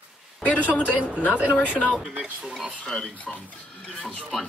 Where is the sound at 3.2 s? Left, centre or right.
Left.